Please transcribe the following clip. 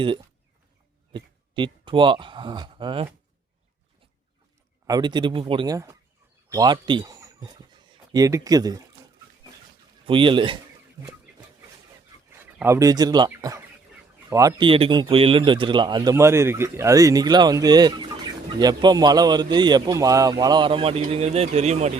இது டிட்வா. அப்படி திருப்பி போடுங்க. வாட்டி எடுக்குது புயல். அப்படி வச்சிருக்கலாம். வாட்டி எடுக்கும் புயலுன்னு வச்சுருக்கலாம். அந்த மாதிரி இருக்குது. அது இன்றைக்கெலாம் வந்து எப்போ மழை வருது, எப்போ மழை வர மாட்டேங்குதுங்கிறதே தெரிய மாட்டேங்குது.